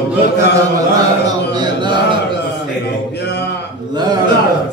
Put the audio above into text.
دوه قدمه لاړه او بیا لاړه پسې. لاړه.